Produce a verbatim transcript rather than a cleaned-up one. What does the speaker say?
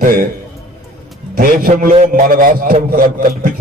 దేశంలో మన రాష్ట్రం కల్పించిన.